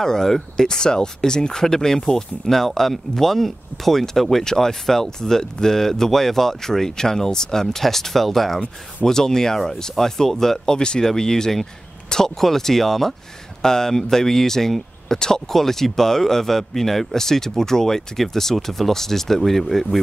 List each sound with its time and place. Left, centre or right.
0.0 s speech: centre
10.8 s speech: centre